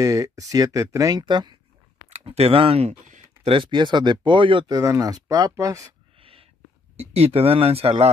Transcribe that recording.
7.30. Te dan 3 piezas de pollo, te dan las papas y te dan la ensalada.